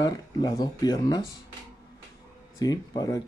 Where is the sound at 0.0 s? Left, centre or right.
Centre.